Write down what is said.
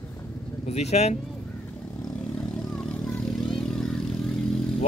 Position.